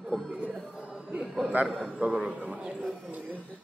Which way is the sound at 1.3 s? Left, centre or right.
Right.